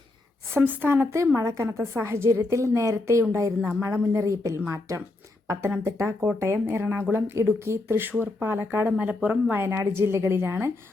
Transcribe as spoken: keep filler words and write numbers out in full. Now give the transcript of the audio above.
സംസ്ഥാനത്ത് മഴ കനത്ത സാഹചര്യത്തിൽ നേരത്തെയുണ്ടായിരുന്ന മഴ മുന്നറിയിപ്പിൽ മാറ്റം. പത്തനംതിട്ട, കോട്ടയം, എറണാകുളം, ഇടുക്കി, തൃശൂർ, പാലക്കാട്, മലപ്പുറം, വയനാട് ജില്ലകളിലാണ്.